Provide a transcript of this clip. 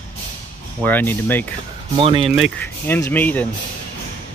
Where I need to make money and make ends meet and